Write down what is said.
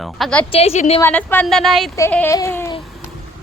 వచ్చేసింది మన స్పందన అయితే.